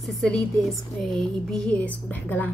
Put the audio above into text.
Si saliidda iyo biyihii ay isku dhex galaan.